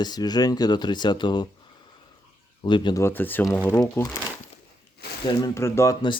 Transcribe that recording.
Свіженьке до 30 липня 27 року. Термін придатності.